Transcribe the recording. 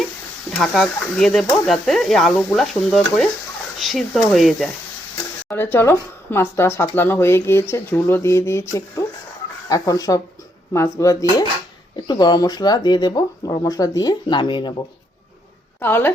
ঢাকা দিয়ে দেবো যাতে এই আলুগুলা সুন্দর করে সিদ্ধ হয়ে যায়। তাহলে চলো, মাছটা সাতলানো হয়ে গিয়েছে, ঝুলও দিয়ে দিয়েছি একটু। এখন সব মাছগুলো দিয়ে একটু গরম মশলা দিয়ে দেবো, গরম মশলা দিয়ে নামিয়ে নেব। তাহলে।